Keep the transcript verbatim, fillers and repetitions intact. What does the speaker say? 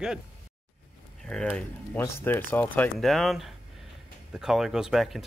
Good. All right, once it's all tightened down, the collar goes back into